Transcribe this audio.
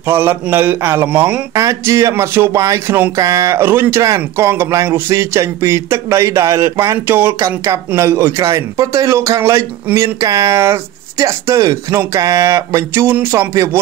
ផលិតនៅអាល្លឺម៉ង់អាចជាមធ្យោបាយក្នុងការរុញច្រានកងកម្លាំងរុស្ស៊ីចេញពីទឹកដីដែលបានចូលកាន់កាប់នៅអ៊ុយក្រែន។ ប្រទេសលោកខាងលិចមានការស្ទាក់ស្ទើរក្នុងការបញ្ជូនសម្ភារវុធ។